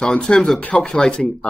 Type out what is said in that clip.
So in terms of calculating